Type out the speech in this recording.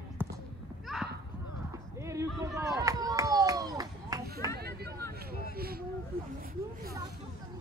Érjük oda!